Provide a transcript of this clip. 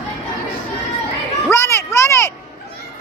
Run it, run it!